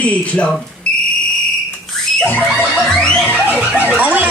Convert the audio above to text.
Club.